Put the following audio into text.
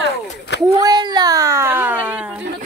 ¡Juela!